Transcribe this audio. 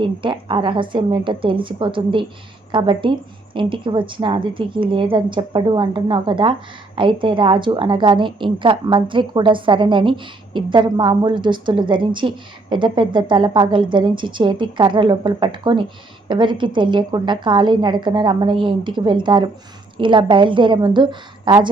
తింటే ఆ రహస్యం ఏంటో తెలిసిపోతుంది. కాబట్టి ఇంటికి వచ్చిన అతిథికి లేదని చెప్పడు అంటున్నావు కదా, అయితే రాజు అనగానే ఇంకా మంత్రి కూడా సరేనని ఇద్దరు మామూలు దుస్తులు ధరించి పెద్ద పెద్ద తలపాగలు ధరించి చేతి కర్ర లోపల పట్టుకొని ఎవరికి తెలియకుండా కాలినడకన రమణయ్య ఇంటికి వెళ్తారు. ఇలా బయలుదేరే ముందు రాజ.